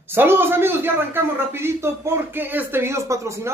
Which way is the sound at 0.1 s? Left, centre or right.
Right.